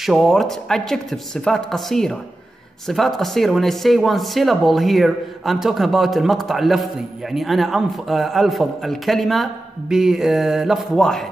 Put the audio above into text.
Short adjectives، صفات قصيرة. صفات قصيرة. When I say one syllable here, I'm talking about المقطع اللفظي، يعني أنا ألفظ الكلمة بلفظ واحد.